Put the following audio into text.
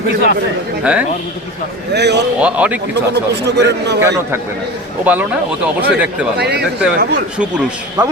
হ্যাঁ, অনেক কিছু আছে ওর মধ্যে। কেন থাকবে না? ও ভালো না? ও তো অবশ্যই দেখতে ভালো, দেখতে সুপুরুষ।